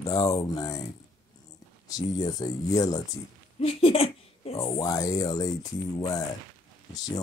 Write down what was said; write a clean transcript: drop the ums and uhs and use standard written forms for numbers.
Dog name. She just a Yellity. A Ylaty. She.